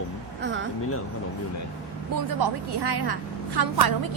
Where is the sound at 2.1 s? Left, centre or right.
Right.